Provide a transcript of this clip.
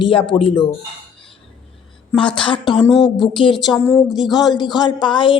পড়িল। মাথার টনক, বুকের চমক, দীঘল দীঘল পায়ের।